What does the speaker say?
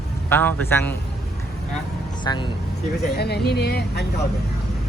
ป้าไปสั่ง นะ สั่ง สิไปใส่ อันไหนนี่นี่ อันเขาเถอะ